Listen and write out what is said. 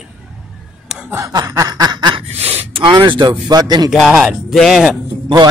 Honest to fucking God. Damn. Boy.